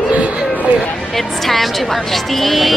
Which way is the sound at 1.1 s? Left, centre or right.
Centre.